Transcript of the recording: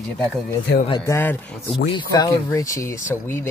Back with my dad. We found Richie, so we.